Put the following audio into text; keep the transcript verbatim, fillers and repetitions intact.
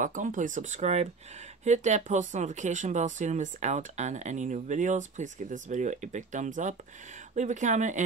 Welcome. Please subscribe. Hit that post notification bell so you don't miss out on any new videos. Please give this video a big thumbs up. Leave a comment.